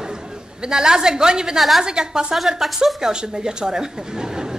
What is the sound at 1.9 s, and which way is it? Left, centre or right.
Speech, centre.